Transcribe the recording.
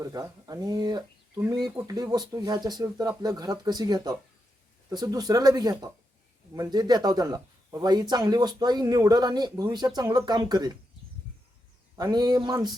बरं का. आणि तुम्ही कुठली वस्तू घ्यायची असेल तर आपल्या घरात कशी घेता तसं दुसऱ्याला बी घेता, म्हणजे देता त्यांना, बाबा ही चांगली वस्तू आहे, ही निवडल आणि भविष्यात चांगलं काम करेल. आणि माणसं.